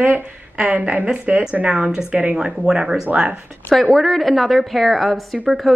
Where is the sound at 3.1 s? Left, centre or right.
Right.